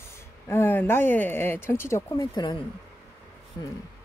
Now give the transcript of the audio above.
나의 정치적 코멘트는